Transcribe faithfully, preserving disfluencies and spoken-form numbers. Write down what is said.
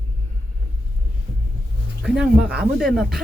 그냥 막 아무데나 타.